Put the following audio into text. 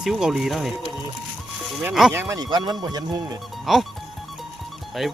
ซิวเกาหลีเนาะนี่ แม่นแย่งมานี่ก่อนมันบ่เห็นหุ่งนี่ เอาไป